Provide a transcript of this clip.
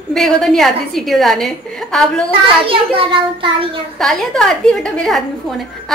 मेरे को तो नहीं आती सीटी बजाने, आप लोगों को आती है क्या? तालियां तो आती है बेटा, मेरे हाथ में फोन है।